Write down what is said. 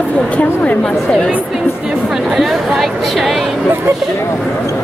Camera in my face. Doing things different. I don't like change.